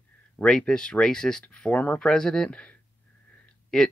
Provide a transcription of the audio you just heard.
rapist, racist former president. It